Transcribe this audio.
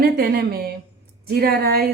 અને તેને મેં જીરા રાઈસ.